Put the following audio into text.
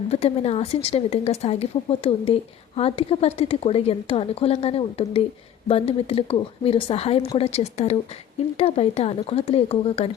అద్భుతమైన ఆశించిన విధంగా సాగిపోతూ ఉంది. ఆర్థిక పరిస్థితి కూడా ఎంతో అనుకూలంగానే ఉంటుంది. బంధుమిత్రులకు మీరు సహాయం కూడా చేస్తారు. ఇంటా బయట అనుకూలతలు ఎక్కువగా.